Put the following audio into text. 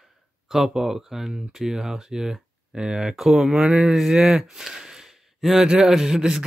Car park and to your house, yeah. Yeah, cool, my name is, yeah. Yeah, this.